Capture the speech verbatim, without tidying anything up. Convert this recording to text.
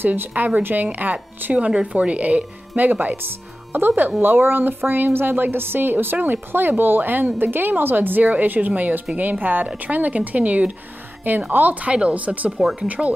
Averaging at two hundred forty-eight megabytes. Although a bit lower on the frames I'd like to see, it was certainly playable, and the game also had zero issues with my U S B gamepad, a trend that continued in all titles that support controllers.